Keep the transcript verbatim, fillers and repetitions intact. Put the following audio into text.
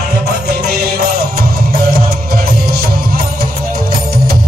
Ganpati.